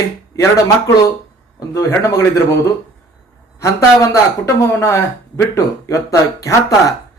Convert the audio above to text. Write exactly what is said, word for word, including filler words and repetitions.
ಎರಡು ಮಕ್ಕಳು, ಒಂದು ಹೆಣ್ಣು ಮಗಳಿದ್ದಿರಬಹುದು. ಅಂತ ಒಂದು ಆ ಕುಟುಂಬವನ್ನು ಬಿಟ್ಟು ಇವತ್ತ ಖ್ಯಾತ.